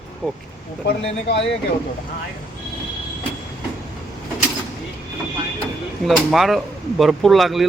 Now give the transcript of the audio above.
Okay. ऊपर लेने का आएगा क्या वो थोड़ा? मार भरपूर लागलेला.